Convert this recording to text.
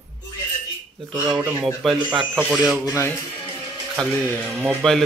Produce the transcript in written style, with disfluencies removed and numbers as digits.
ଏ ଟୋକା ଗୋଟେ ମୋବାଇଲ, ପାଠ ପଢ଼ିବାକୁ ନାହିଁ, ଖାଲି ମୋବାଇଲ।